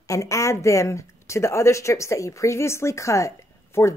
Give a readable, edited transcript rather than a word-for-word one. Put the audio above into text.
and add them to the other strips that you previously cut for